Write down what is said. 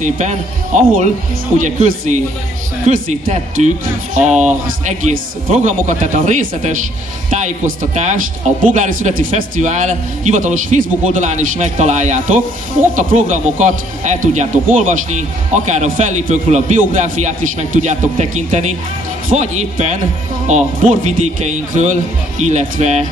Szépen, ahol ugye közzé tettük az egész programokat, tehát a részletes tájékoztatást a Boglári Szüreti Fesztivál hivatalos Facebook oldalán is megtaláljátok. Ott a programokat el tudjátok olvasni, akár a fellépőkről a biográfiát is meg tudjátok tekinteni, vagy éppen a borvidékeinkről, illetve